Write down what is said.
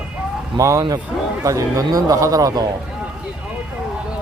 망원역까지 넣는다 하더라도.